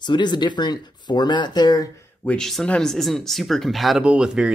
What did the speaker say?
So it is a different format there, which sometimes isn't super compatible with various